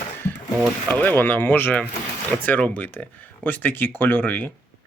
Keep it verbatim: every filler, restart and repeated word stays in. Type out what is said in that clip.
От, але вона може це робити. Ось такі кольори.